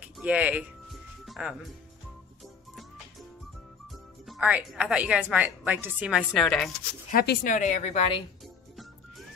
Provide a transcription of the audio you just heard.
Yay. All right, I thought you guys might like to see my snow day. Happy snow day, everybody.